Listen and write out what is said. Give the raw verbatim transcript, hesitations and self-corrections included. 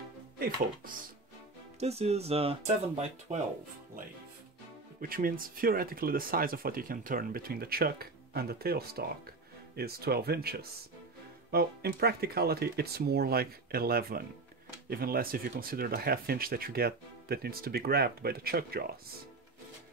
Hey folks, this is a seven by twelve lathe, which means theoretically the size of what you can turn between the chuck and the tailstock is twelve inches. Well, in practicality it's more like eleven, even less if you consider the half inch that you get that needs to be grabbed by the chuck jaws.